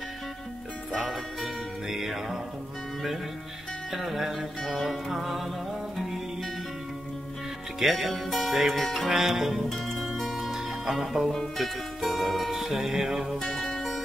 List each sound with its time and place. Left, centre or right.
1.0 s music: centre
3.9 s music: centre
7.8 s music: centre
9.1 s music: centre
9.7 s music: centre
10.5 s music: centre
11.3 s music: centre
13.4 s music: centre